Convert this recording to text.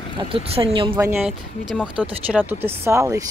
А тут санем воняет. Видимо, кто-то вчера тут и ссал, и все.